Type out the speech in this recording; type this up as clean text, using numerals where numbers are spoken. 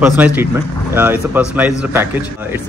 Personalized treatment. It's a personalized package. It's